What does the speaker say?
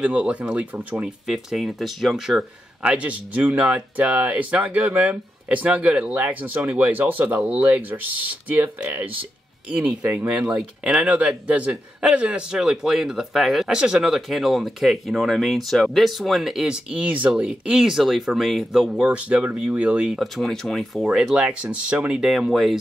Look like an Elite from 2015 at this juncture. I just do not, it's not good, man. It's not good. It lacks in so many ways. Also, the legs are stiff as anything, man. Like, and I know that doesn't necessarily play into the fact. That's just another candle on the cake, you know what I mean? So this one is easily, easily for me, the worst WWE Elite of 2024. It lacks in so many damn ways.